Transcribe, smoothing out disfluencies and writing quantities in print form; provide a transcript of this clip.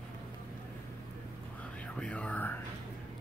Here we are.